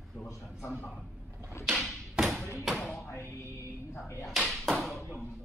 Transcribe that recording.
做個長身板。佢呢個係50幾啊？呢個50。